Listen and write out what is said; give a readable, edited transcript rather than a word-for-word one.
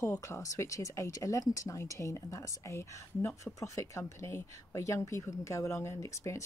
Core class, which is age 11 to 19, and that's a not-for-profit company where young people can go along and experience.